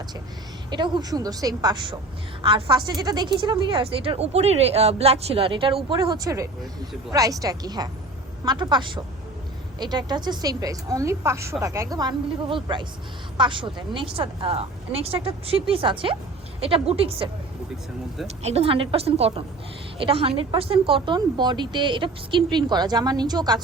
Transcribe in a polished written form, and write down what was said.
আছে। এটা খুব সুন্দর, সেম 500। আর ফার্স্টে যেটা দেখিয়েছিলাম ভিউয়ার্স, এটার উপরে ব্ল্যাক ছিল আর এটার উপরে হচ্ছে রেড। প্রাইসটা কি? হ্যাঁ, মাত্র 500। এটা একটা হচ্ছে same price, only 500 টাকা, একদম আনবিলিভেবল প্রাইস 500-তে। নেক্সট একটা থ্রি পিস আছে, এটা বুটিক্সের। বুটিক্সের মধ্যে। একদম 100% কটন। এটা 100% কটন, বডিতে এটা স্কিন প্রিন্ট করা, জামার নিচেও কাজ।